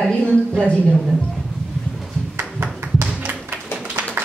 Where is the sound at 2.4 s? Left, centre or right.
Right.